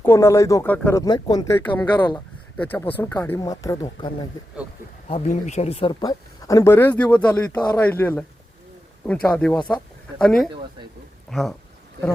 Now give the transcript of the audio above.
कोणालाही धोका करत नाही, कोणत्याही कामगाराला याच्यापासून काडी मात्र धोका नाही. हा बिनविषारी सर्प आहे आणि बरेच दिवस झाले इथं राहिलेला आहे तुमच्या आधिवासात. आणि हां.